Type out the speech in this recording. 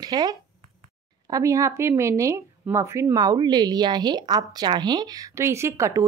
है। अब यहाँ पे मैंने मफ़िन माउल्ड ले लिया है। आप चाहें तो इसे कटोरी।